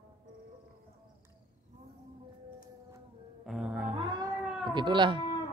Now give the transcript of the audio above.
Begitulah.